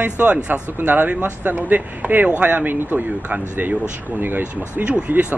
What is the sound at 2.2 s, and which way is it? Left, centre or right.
Speech, right.